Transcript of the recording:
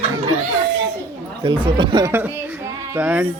తెలుసు. Thank.